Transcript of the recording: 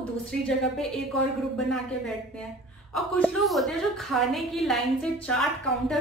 दूसरी जगह पे एक और ग्रुप बना के बैठते हैं। और कुछ लोग होते हैं जो खाने की लाइन से चाट काउंटर।